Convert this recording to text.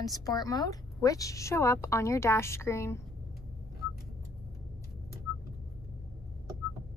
And sport mode, which show up on your dash screen.